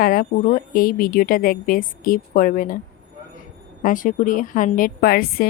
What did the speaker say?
তারা পুরো এই ভিডিওটা দেখবে, স্কিপ করবে না। আশা করি 100%